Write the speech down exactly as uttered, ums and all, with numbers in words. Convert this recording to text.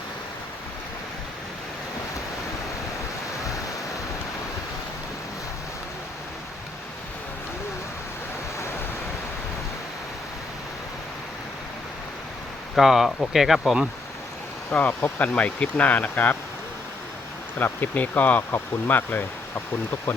ก็โอเคครับผม ก็พบกันใหม่คลิปหน้านะครับ สำหรับคลิปนี้ก็ขอบคุณมากเลย ขอบคุณทุกคน